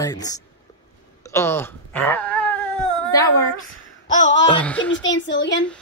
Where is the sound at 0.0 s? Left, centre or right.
Centre.